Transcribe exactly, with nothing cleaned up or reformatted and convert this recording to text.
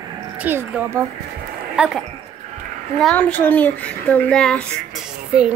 She's adorable. Okay. Now I'm showing you the last thing.